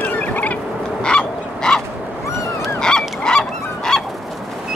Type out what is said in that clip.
(no speech)